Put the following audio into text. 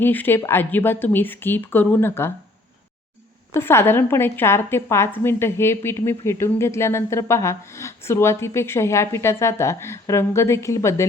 ही step अजिबात तुम्ही skip करू नका. तर साधारणपणे 4 ते 5 मिनटं हे पीठ मी फेटून घेतल्यानंतर पहा, सुरुवातीपेक्षा ह्या पिठाचा आता रंग देखील बदल.